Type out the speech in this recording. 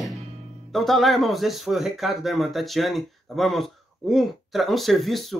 Então tá lá, irmãos, esse foi o recado da irmã Tatiane, tá bom, irmãos? Um serviço